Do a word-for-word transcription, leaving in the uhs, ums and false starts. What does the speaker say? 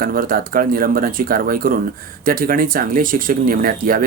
तात्काळ निलंबनाची कारवाई करून त्या ठिकाणी चांगले शिक्षक नेमण्यात यावे.